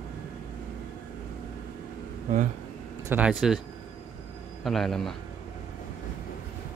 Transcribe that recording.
嗯，再来一次，他来了吗？